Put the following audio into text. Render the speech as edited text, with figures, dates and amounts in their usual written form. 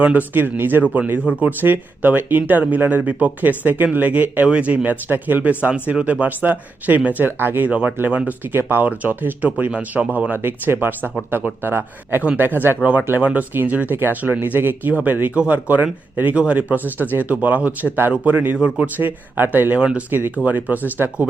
লেভানডস্কির নিজের উপর নির্ভর করছে। তবে ইন্টার মিলানের বিপক্ষে সেকেন্ড লেগে অ্যাওয়ে যেই ম্যাচটা খেলবে সানসিরোতে বার্সা, সেই ম্যাচের আগেই রবার্ট লেভানডস্কিকে পাওয়ার যথেষ্ট পরিমাণ সম্ভাবনা দেখছে বার্সা হর্তাকর্তারা। এখন দেখা যাক Robert Lewandowski injury থেকে আসলে নিজেকে কিভাবে রিকভার করেন। রিকভারি প্রসেসটা যেহেতু বলা হচ্ছে তার উপরে নির্ভর করছে, আর তাই লেভানডস্কির রিকভারি প্রসেসটা খুব